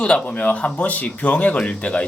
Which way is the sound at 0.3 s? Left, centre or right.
Left.